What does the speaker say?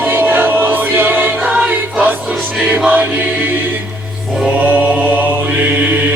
Дитятко всі вітають, пастушки малі. Волі.